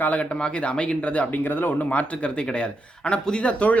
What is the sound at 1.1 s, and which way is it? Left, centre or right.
Speech, left.